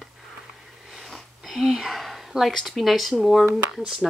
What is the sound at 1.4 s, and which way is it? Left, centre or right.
Speech, centre.